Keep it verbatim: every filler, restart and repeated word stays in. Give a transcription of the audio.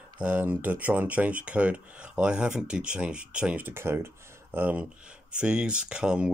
And uh, try and change the code. I haven't changed, changed the code. Um, these come